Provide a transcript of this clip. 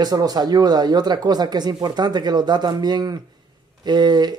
Eso los ayuda. Y otra cosa que es importante que los da también.